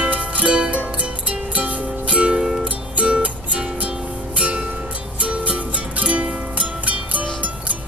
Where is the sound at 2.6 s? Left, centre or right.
Right.